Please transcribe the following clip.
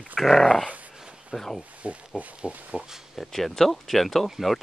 Girl. Oh, oh, oh, oh, oh. Yeah, gentle, gentle, no.